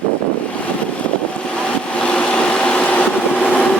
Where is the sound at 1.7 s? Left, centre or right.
Left.